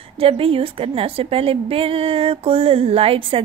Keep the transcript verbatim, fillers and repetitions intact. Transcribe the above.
जब भी यूज़ करना है उससे पहले बिल्कुल लाइट सा।